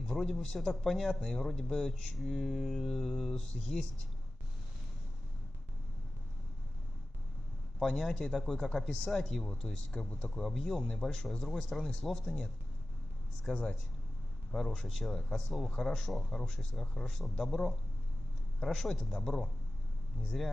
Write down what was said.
Вроде бы все так понятно, и вроде бы есть понятие такое, как описать его, то есть как бы такое объемное, большое. А с другой стороны, слов-то нет сказать хороший человек. А слово хорошо, хороший, хорошо, добро. Хорошо — это добро. Не зря.